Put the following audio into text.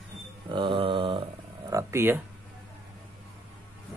Rapi ya.